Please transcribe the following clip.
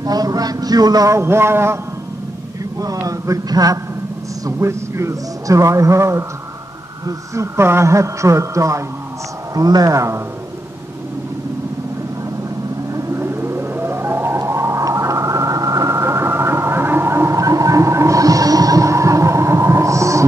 Oracular wire, you were the cat's whiskers till I heard the super heterodynes blare.